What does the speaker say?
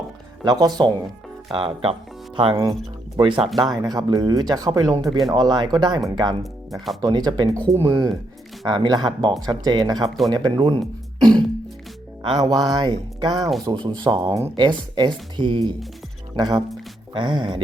แล้วก็ส่ง กับทางบริษัทได้นะครับ หรือจะเข้าไปลงทะเบียนออนไลน์ก็ได้เหมือนกันนะครับ ตัวนี้จะเป็นคู่มือ มีรหัสบอกชัดเจนนะครับ ตัวนี้เป็นรุ่น RY 9002 SST นะครับ